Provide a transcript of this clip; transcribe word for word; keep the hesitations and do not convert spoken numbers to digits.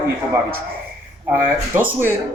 Pobawić. E, Doszły.